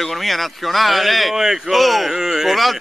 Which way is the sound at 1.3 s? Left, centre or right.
Centre.